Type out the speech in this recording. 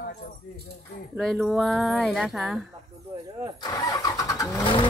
รวยๆนะคะ นี่